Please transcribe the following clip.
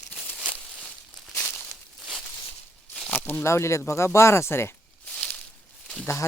आपण लावलेल्या आहेत बघा 12 सऱ्या, 10.